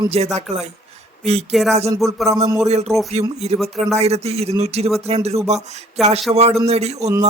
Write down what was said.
ജേതാക്കളായി. PK Rajan Pulpara memorial ട്രോഫിയും 22,222 രൂപ cash അവാർഡും നേടി ഒന്നാം.